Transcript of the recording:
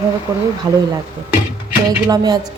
এভাবে করলে ভালোই লাগবে। তো এগুলো আমি আজকে।